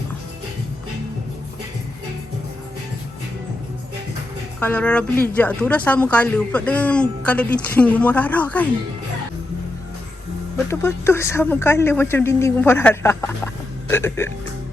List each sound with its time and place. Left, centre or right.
4.6 s speech: centre
10.7 s speech: centre